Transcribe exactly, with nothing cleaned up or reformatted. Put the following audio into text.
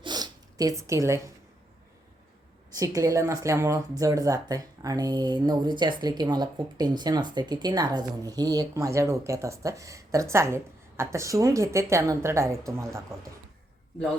तेच केलं आहे. शिकलेलं नसल्यामुळं जड जातं आहे आणि नवरीचे असले की मला खूप टेन्शन असतं की ती नाराज होणे, ही एक माझ्या डोक्यात असतं. तर चालेल, आता शिवून घेते, त्यानंतर डायरेक्ट तुम्हाला दाखवते. ब्लाऊज.